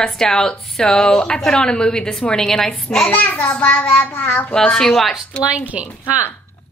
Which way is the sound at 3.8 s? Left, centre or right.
Left.